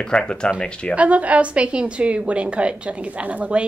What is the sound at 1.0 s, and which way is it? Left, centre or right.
A woman's voice, right.